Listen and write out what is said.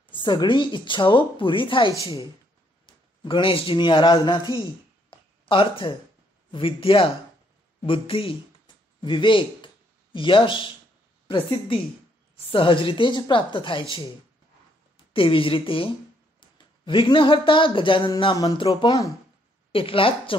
સઘળી ઈચ્છાઓ પૂરી થાય છે. ગણેશજીની આરાધનાથી અર્થ, વિદ્યા, બુદ્ધિ, વિવેક, યશ, પ્રસિદ્ધિ સહજ રીતે જ પ્રાપ્ત થાય છે. તેવી જ રીતે વિઘ્નહર્તા ગજાનનના મંત્રો પણ એટલા જ.